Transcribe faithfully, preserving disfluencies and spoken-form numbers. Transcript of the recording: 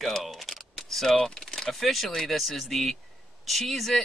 Go. So officially this is the Cheez-It.